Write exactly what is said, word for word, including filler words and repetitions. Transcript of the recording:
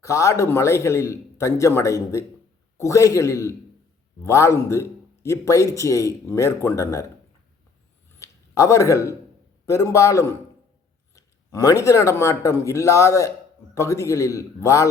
காடு மலைகளில் தஞ்சமடைந்து குகைகளில் வாழ்ந்து இப்பயிற்சியை மேற்கொண்டனர். அவர்கள் பெரும்பாலும் மனித நடமாட்டம் இல்லாத பகுதிகளில் வாழ.